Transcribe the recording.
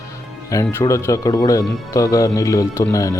And చూడొచ్చు అక్కడ కూడా ఎంతగా నీళ్ళు వెళ్తున్నాయని.